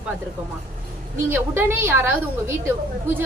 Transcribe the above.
பார்த்திருக்கோமா? நீங்க உடனே யாராவது உங்க வீட்டு பூஜை